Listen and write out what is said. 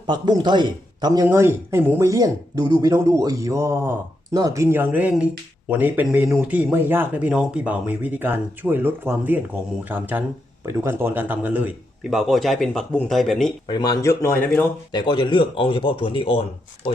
ผักบุ้งไทยทำยังไงให้หมูไม่เลี่ยน ดูดูพี่น้องดูไอ้ยอน่ากินอย่างแรงนี่วันนี้เป็นเมนูที่ไม่ยากนะพี่น้องพี่บ่าวมีวิธีการช่วยลดความเลี่ยนของหมูสามชั้น ไปดูขั้นตอนการทำกันเลย พี่บ่าวก็ใช้เป็นผักบุ้งไทยแบบนี้ปริมาณเยอะหน่อยนะพี่น้องแต่ก็จะเลือกเอาเฉพาะส่วนที่อ่อนก็